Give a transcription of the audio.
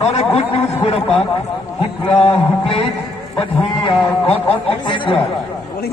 Not a good news for the Park. He played, but he got only 10 runs.